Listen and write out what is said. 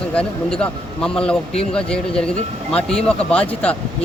కానీ ముందుగా మమ్మల్ని ఒక టీమ్గా చేయడం జరిగింది. మా టీం ఒక బాధ్యత.